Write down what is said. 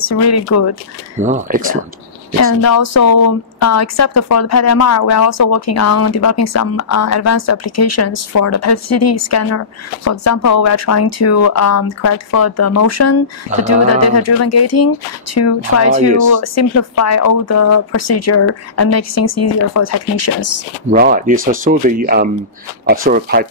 Really good. Oh, excellent. Yeah. And also, except for the PET-MR, we are also working on developing some advanced applications for the PET-CT scanner. For example, we are trying to correct for the motion, to do the data-driven gating, to try to simplify all the procedure and make things easier for technicians. Right. Yes, I saw a paper.